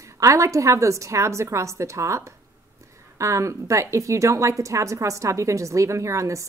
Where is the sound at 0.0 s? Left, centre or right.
Right.